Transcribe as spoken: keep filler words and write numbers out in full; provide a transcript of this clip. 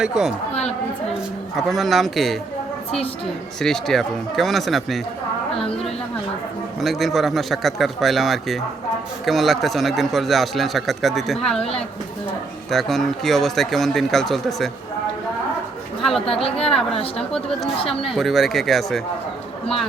আলাইকুম। ওয়ালাইকুম সালাম। আপু, আপনার নাম কি? সৃষ্টি। সৃষ্টি আপু, কেমন আছেন আপনি? আলহামদুলিল্লাহ, ভালো আছি। অনেকদিন পর আপনার সাক্ষাৎকার পাইলাম আর কি, কেমন লাগতেছে অনেকদিন পর যে আসলেন সাক্ষাৎকার দিতে? ভালোই লাগতেছে। তো এখন কি অবস্থায়, কেমন দিনকাল চলতেছে? ভালো থাকলে কি আর আবার আসতাম প্রতিবেদনের সামনে? পরিবারে কে কে আছে? মা।